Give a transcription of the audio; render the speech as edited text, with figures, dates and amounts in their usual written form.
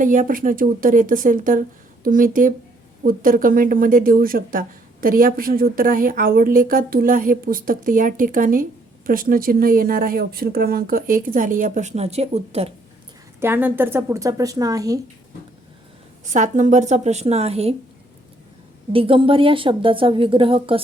या प्रश्नाचे उत्तर येत असेल तर तुम्ही ते उत्तर कमेंटमध्ये देऊ शकता. तर या प्रश्नाचे उत्तर आहे, आवडले का तुला हे पुस्तक? तर या ठिकाणी प्रश्नचिन्ह येणार आहे. ऑप्शन क्रमांक 1 झाले या प्रश्नाचे उत्तर. त्यानंतरचा पुढचा प्रश्न आहे, 7 नंबरचा प्रश्न आहे, दिगंबर या शब्दाचा विग्रह कसा?